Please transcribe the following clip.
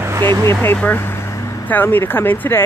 Gave me a paper telling me to come in today.